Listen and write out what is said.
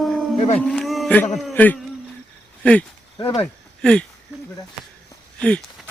এই ভাই, এই এই এই ভাই। এই।